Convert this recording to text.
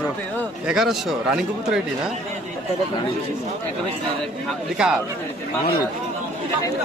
1100। Running কবুতর এটি না? এটি কার?